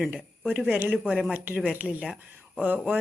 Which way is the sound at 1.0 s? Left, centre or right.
Centre.